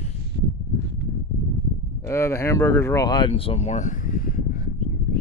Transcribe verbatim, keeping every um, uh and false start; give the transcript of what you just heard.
Uh, the hamburgers are all hiding somewhere.